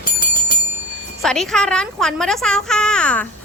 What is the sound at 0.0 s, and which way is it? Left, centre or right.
Bell, left.